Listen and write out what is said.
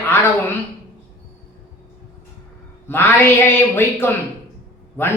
ஆடவும் மாலைகளை மொய்க்கும்.